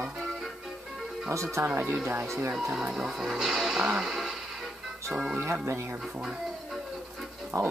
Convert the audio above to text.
Most of the time I do die too, every time I go for it. Ah! So we have been here before. Oh,